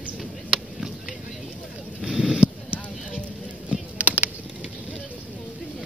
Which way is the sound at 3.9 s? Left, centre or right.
Right.